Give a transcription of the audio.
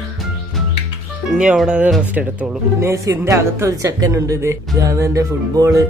ഇനി അവിടെ അത് റെസ്റ്റ് എടുത്തോളൂ. പിന്നെ ഇതിന്റെ അകത്തൊരു ചെക്കനുണ്ട്. ഇത് ഇതാണ് എന്റെ ഫുട്ബോള്.